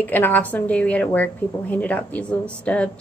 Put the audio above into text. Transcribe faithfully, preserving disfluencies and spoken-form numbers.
An awesome day we had at work. People handed out these little stubs.